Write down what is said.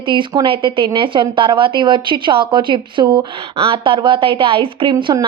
తీసుకుని అయితే తినేసాను. తర్వాత ఇవి వచ్చి చాకో చిప్స్, ఆ తర్వాత అయితే ఐస్ క్రీమ్స్ ఉన్నాయి.